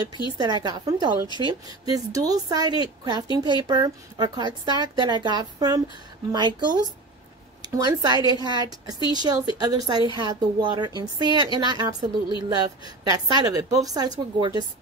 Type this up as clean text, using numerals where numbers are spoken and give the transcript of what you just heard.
Piece that I got from Dollar Tree, this dual-sided crafting paper or cardstock that I got from Michael's. One side it had seashells, the other side it had the water and sand, and I absolutely love that side of it. Both sides were gorgeous.